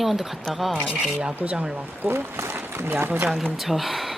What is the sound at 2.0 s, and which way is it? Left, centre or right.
Speech, right.